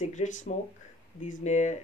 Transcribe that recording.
Cigarette smoke, these may